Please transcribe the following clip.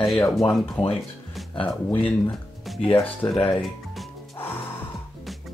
A 1 point win yesterday.